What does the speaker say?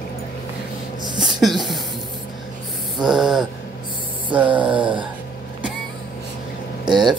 F, F. F.